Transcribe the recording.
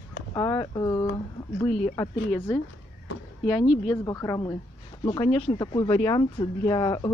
а были отрезы, и они без бахромы. Ну, конечно, такой вариант для